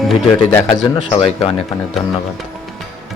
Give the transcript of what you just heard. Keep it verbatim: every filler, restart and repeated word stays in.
ভিডিওটি দেখার জন্য সবাইকে অনেক অনেক ধন্যবাদ।